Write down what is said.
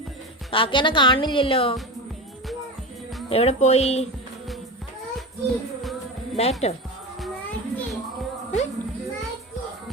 കാക്കേനെ കാണുന്നില്ലല്ലോ, എവിടെ പോയി? ബാറ്റോ?